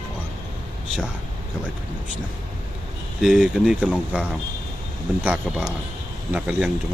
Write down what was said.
Sha ka 37 snem. Te kane ka long ka bynta kaba na ka liang jong.